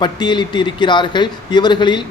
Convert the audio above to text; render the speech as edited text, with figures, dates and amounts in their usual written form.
பட்டியலிட்டு இருக்கிறார்கள். இவர்களில்